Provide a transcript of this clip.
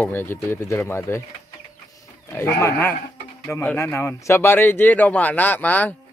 Gitu itu jelema teh. Domana, domana naon? Sabariji domana, Mang?